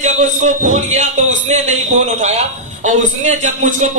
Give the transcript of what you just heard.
जब उसको फोन किया तो उसने नहीं फोन उठाया, और उसने जब मुझको।